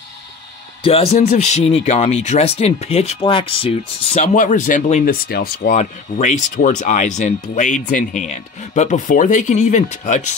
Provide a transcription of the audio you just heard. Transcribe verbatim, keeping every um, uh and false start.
Dozens of Shinigami dressed in pitch black suits, somewhat resembling the Stealth Squad, race towards Aizen, blades in hand. But before they can even touch